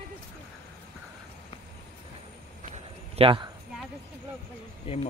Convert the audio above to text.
क्या?